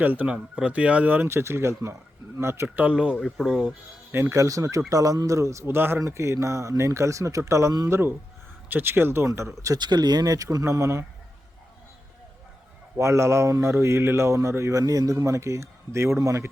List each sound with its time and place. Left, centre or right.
0.0 s a man's voice: right
2.6 s speech: centre
3.2 s speech: centre
4.1 s a man's voice: right
5.6 s a man's voice: right
7.9 s a man's voice: right
9.7 s speech: right
13.0 s a man's voice: right